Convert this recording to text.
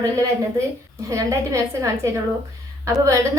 മോഡലിൽ വരുന്നത്. രണ്ടായിട്ട് മാക്സ് കാണിച്ചു തരുള്ളൂ. അപ്പോൾ വേണ്ടുന്ന.